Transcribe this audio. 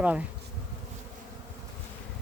Brave.